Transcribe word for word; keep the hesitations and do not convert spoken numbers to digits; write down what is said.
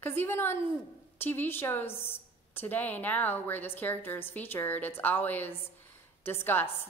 'Cause even on T V shows today now where this character is featured, it's always discussed.